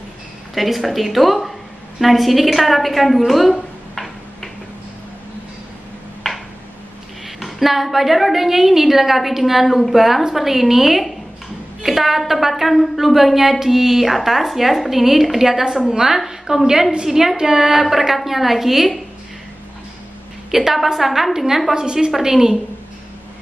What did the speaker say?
Jadi seperti itu. Nah, di sini kita rapikan dulu. Nah, pada rodanya ini dilengkapi dengan lubang seperti ini. Kita tempatkan lubangnya di atas ya, seperti ini, di atas semua. Kemudian di sini ada perekatnya lagi. Kita pasangkan dengan posisi seperti ini.